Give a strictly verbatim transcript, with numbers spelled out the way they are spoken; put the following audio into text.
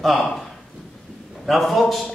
Up. Now, folks,